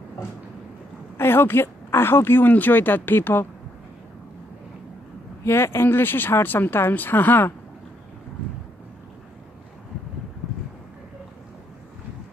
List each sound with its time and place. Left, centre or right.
1.1 s speech: left
5.4 s speech: left